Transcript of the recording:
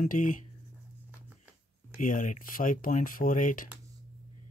We are at 5.48.